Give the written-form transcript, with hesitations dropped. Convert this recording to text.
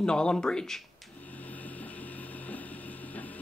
Nylon bridge.